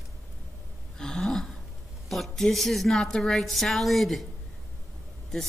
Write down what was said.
But this is not the right salad. This